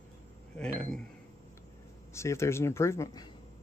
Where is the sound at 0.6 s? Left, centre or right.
Centre.